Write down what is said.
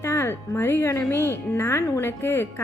மறுகணமே நான் உனக்கு.